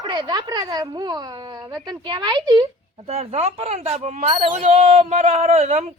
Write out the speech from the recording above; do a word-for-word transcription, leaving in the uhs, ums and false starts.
આપણે દાપરા તાર હું હવે તને કહેવા આવી હતી. તાર ઝાપર ને તાર પણ મારે ઓલો મારો હારો રમ.